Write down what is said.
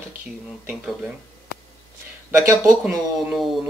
Que não tem problema. Daqui a pouco no